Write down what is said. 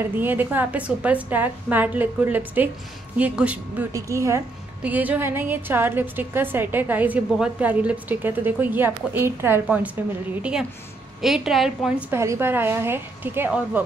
दी है। देखो यहाँ पे super stack matte liquid lipstick, ये गुश ब्यूटी की है। तो ये जो है ना, ये 4 लिपस्टिक का सेट है गाइस, ये बहुत प्यारी लिपस्टिक है। तो देखो ये आपको 8 ट्रायल पॉइंट्स पे मिल रही है, ठीक है। 8 ट्रायल पॉइंट्स पहली बार आया है, ठीक है। और